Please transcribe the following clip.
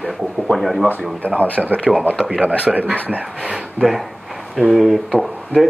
でここにありますよみたいな話なんですが、今日は全くいらないスライドですね。で、